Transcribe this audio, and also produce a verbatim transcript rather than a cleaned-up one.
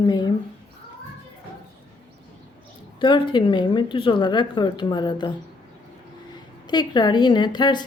İlmeğim, dört ilmeğimi düz olarak ördüm arada. Tekrar yine ters.